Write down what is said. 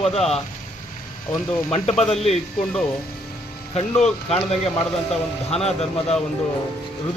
ಒಂದು ಮಂಟಪದಲ್ಲಿ ಇಟ್ಕೊಂಡು ಕಣ್ಣು ಕಾಣದಂಗೆ ಮಾಡಿದಂಥ ಒಂದು ದಾನ ಧರ್ಮದ ಒಂದು.